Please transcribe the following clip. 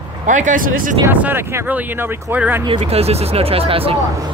Alright guys, so this is the outside. I can't really, you know, record around here because this is no trespassing.